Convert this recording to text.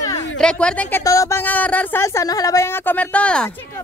Recuerden que todos van a agarrar salsa, no se la vayan a comer toda.